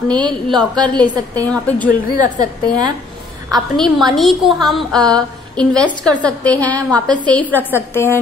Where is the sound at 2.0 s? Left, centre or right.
Left.